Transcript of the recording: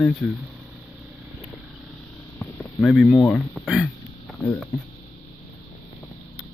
Inches. Maybe more. Yeah.